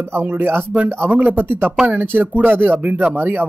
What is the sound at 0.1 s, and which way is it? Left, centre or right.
Speech, right.